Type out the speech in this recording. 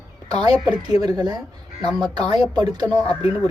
காயப்படுத்தியவர்களை நம்ம காயப்படுத்தணும் அப்படின்னு ஒரு